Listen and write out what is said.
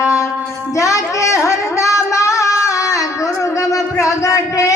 જાકે હરદામાં ગુરુગમ પ્રગટે.